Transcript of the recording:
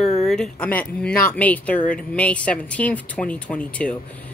3rd, I meant not May 3rd, May 17th, 2022.